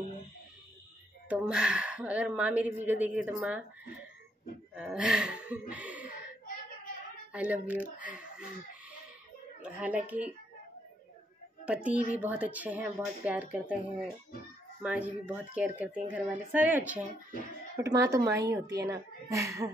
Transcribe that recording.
तो माँ, अगर माँ मेरी वीडियो देख रही है तो माँ I love you. हालांकि पति भी बहुत अच्छे हैं, बहुत प्यार करते हैं, माँ जी भी बहुत केयर करते हैं, घर वाले सारे अच्छे हैं, बट माँ तो माँ ही होती है ना।